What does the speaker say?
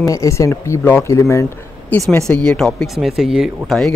में S and P block element, इसमें से ये टॉपिक्स में से ये उठाए।